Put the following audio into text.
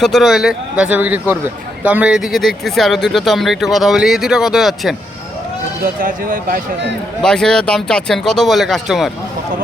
17 হলে বেচা বিক্রি করবে। তো আমরা এদিকে দেখতেছি আরও দুটো, তো আমরা একটু কথা বলি। এই দুটো কত যাচ্ছেন? 22,000। 22,000 দাম চাচ্ছেন, কত বলে কাস্টমার?